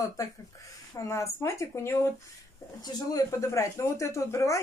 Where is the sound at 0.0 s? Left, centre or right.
Left.